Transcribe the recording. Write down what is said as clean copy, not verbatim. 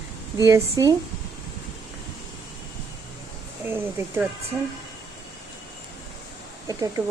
দিয়েছি। এই দেখতে পাচ্ছেন, এটা একটু।